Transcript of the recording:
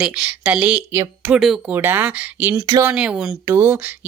తల్లి ఎప్పుడూ కూడా ఇంట్లోనే ఉంటూ.